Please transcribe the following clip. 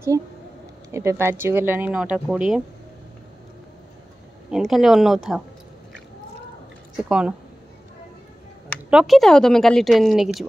ଏବେ ବାଜିଗଲାଣି 9:20। ଏମିତି ଖାଲି ଅନଉଥାଅ। ସେ କ'ଣ ରଖିଥାଅ, ତମେ କାଲି ଟ୍ରେନ୍ ନେଇକି ଯିବ।